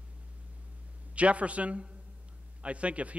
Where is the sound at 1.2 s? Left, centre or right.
Right.